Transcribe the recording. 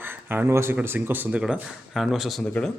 Hand wash ఇక్కడ sync వస్తుంది, ఇక్కడ హ్యాండ్ వాష్ వస్తుంది ఇక్కడ.